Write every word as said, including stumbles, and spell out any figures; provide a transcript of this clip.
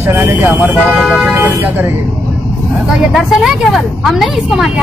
चलाने के हमारे बाबा का दर्शन नहीं करेंगे, क्या करेंगे? तो ये दर्शन है केवल, हम नहीं इसको मानते।